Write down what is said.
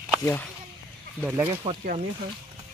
এতিয়া বেলেগে খোৱাতকৈ আমিয়ে খাওঁ।